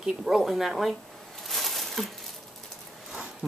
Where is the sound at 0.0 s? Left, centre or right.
Centre.